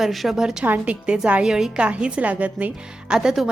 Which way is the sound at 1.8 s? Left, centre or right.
Right.